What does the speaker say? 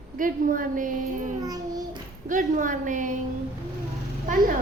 Good morning, good morning. Ponna.